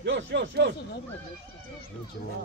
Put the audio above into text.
Još, još, još!